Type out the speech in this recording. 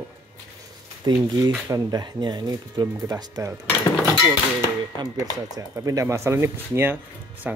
Tinggi rendahnya ini belum kita setel, hampir saja, tapi tidak masalah, ini businya sangat.